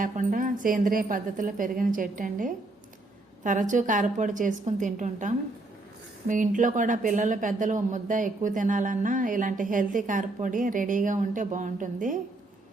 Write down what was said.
లేకుండా సేంద్రియ పద్ధతిలో పెరిగిన చెట్టు అండి. తరచూ కారపొడి చేసుకుని తింటుంటాం. మీ ఇంట్లో కూడా పిల్లలు పెద్దలు ముద్ద ఎక్కువ తినాలన్నా ఇలాంటి హెల్తీ కారపొడి రెడీగా ఉంటే బాగుంటుంది.